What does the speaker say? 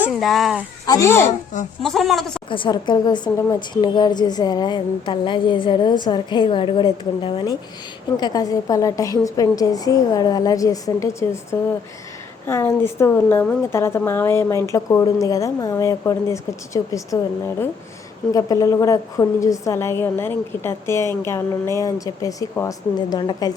అది ముసలమ్మలకు. ఒక సొరకాయలు కోస్తుంటే మా చిన్నగాడు చూసారా ఎంత అల్లా చేశాడో. సొరకాయ వాడు కూడా ఎత్తుకుంటామని ఇంకా కాసేపు అలా టైం స్పెండ్ చేసి వాడు అల్లరి చేస్తుంటే చూస్తూ ఆనందిస్తూ ఉన్నాము. ఇంకా తర్వాత మావయ్య, మా ఇంట్లో కోడి ఉంది కదా, మావయ్య కోడిని తీసుకొచ్చి చూపిస్తూ ఉన్నాడు. ఇంకా పిల్లలు కూడా కొన్ని చూస్తూ అలాగే ఉన్నారు. ఇంక ఇటు అత్తయ్య ఇంకేమన్నా ఉన్నాయా అని చెప్పేసి కోస్తుంది దొండకాయలు.